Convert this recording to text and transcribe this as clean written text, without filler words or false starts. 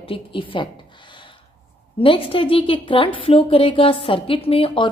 Effect. Next है जी कि current flow करेगा सर्किट में और।